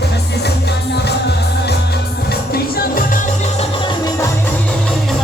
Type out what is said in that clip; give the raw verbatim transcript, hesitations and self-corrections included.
कसे सुखाला तिच्या गुणाची चक्कर निघाली.